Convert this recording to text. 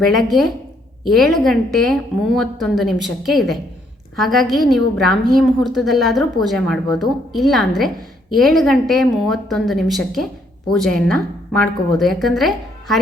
ಬೆಳಗ್ಗೆ 7 ಗಂಟೆ 31 ನಿಮಿಷಕ್ಕೆ ಇದೆ. ಹಾಗಾಗಿ ನೀವು ಬ್ರಾಹ್ಮಿ ಮುಹೂರ್ತದಲ್ಲಾದರೂ ಪೂಜೆ ಮಾಡ್ಬೋದು, ಇಲ್ಲಾಂದರೆ 7 ಗಂಟೆ 31 ನಿಮಿಷಕ್ಕೆ ಪೂಜೆಯನ್ನು ಮಾಡ್ಕೋಬೋದು. ಯಾಕಂದರೆ